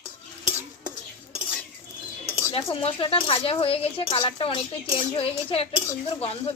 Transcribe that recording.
দেখো মশলাটা ভাজা হয়ে গেছে, কালারটা অনেকটা চেঞ্জ হয়ে গেছে, একটা সুন্দর গন্ধ।